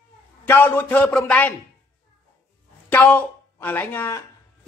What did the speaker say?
ចោលលួចធ្វើព្រំដែនចោលអាឡែង។